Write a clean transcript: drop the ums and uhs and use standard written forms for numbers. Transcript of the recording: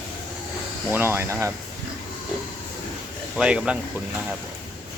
หมูหน่อยนะครับ ไว้กำลังขุนนะครับ